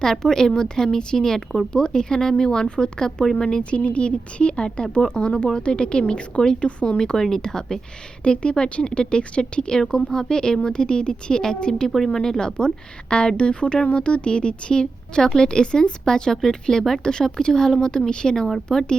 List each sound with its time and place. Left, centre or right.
0.0 s a woman's voice: centre
3.6 s a woman's voice: left
7.2 s a woman's voice: centre
8.2 s a woman's voice: left
15.2 s speech: centre
15.4 s a woman's voice: left
18.7 s speech: centre